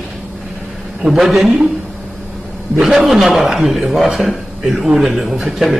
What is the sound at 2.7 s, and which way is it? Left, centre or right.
A man's voice, centre.